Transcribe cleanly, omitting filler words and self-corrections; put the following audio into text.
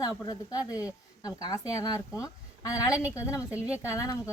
சாப்பிட்றதுக்கும் அது நமக்கு ஆசையாக தான் இருக்கும். அதனால் இன்றைக்கி வந்து நம்ம செல்வி அக்கா தான் நமக்கு.